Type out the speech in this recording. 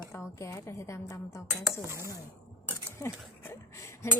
เตาแก๊สแต่เฌอแตมทำเตาแก๊สสูงไปหน่อย อัน